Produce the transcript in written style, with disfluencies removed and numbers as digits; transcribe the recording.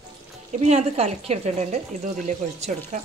ഇപ്പം ഞാനത് കലക്കിയെടുത്തിട്ടുണ്ട്. ഇതും ഇതിലേക്ക് ഒഴിച്ചു കൊടുക്കാം.